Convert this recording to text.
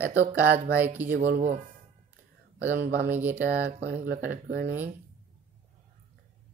এত কাজ ভাই, কি যে বলবো। একদম বামে গিয়ে এটা কয়েনগুলো কালেক্ট করে নিই।